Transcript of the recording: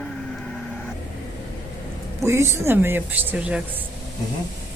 Bu yüzüne mi yapıştıracaksın? Hı hı.